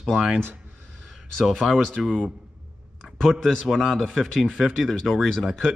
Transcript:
Splines. So if I was to put this one on to 1550, there's no reason I couldn't.